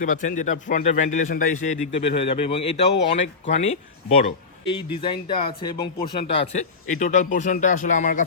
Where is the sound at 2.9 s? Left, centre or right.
Left.